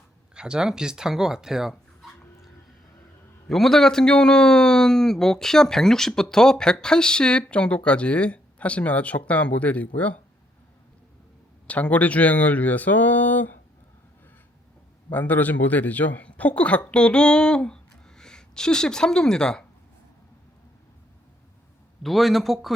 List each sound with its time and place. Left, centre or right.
0.3 s speech: centre
3.5 s a man's voice: centre
11.7 s speech: centre
15.1 s a man's voice: left
22.0 s speech: centre